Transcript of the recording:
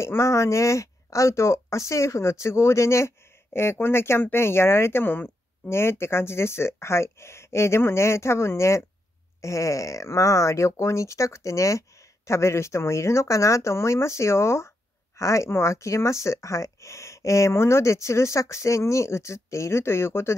まあね、アウト、政府の都合でね、こんなキャンペーンやられてもねって感じです。はい。でもね、多分ね、まあ旅行に行きたくてね、食べる人もいるのかなと思いますよ。はい。もう呆れます。はい。物で釣る作戦に移っているということで。